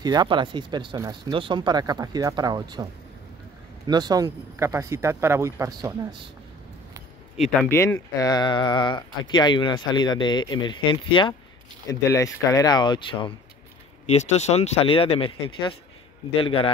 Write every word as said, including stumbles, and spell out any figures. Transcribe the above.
Para seis personas, no son para capacidad para ocho. No son capacidad para ocho personas. Y también eh, aquí hay una salida de emergencia de la escalera ocho. Y estos son salidas de emergencias del garaje.